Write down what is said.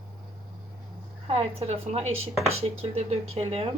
Her tarafına eşit bir şekilde dökelim.